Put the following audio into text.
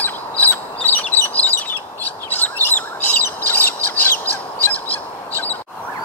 (no speech)